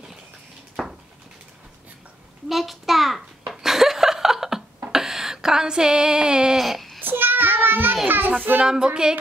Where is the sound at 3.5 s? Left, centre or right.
Centre.